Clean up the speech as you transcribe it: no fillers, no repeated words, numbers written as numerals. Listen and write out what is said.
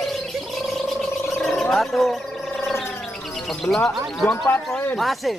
Satu. 14, 24 poin. Masih.